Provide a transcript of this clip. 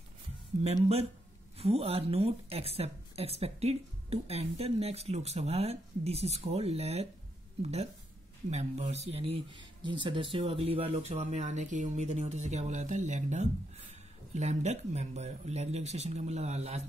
Member who are not expected to enter next Lok Sabha, this is called lame duck members. यानी जिन सदस्यों को अगली बार लोकसभा में आने की उम्मीद नहीं होती उसे क्या बोला जाता है? Lame duck member. Lame duck session का मतलब लास्ट।